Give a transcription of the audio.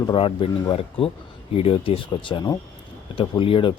Rod bending work video తీసుకొచ్చాను. అయితే full video.